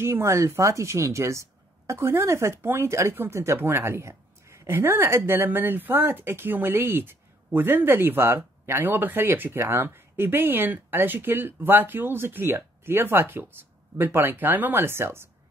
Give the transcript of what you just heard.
مال ال fatty changes، اكو هنا فد point اريدكم تنتبهون عليها. هنا عندنا لما ال fat accumulate within the liver، يعني هو بالخليه بشكل عام، يبين على شكل vacuoles، clear clear vacuoles بال parenchyma مال ال cells.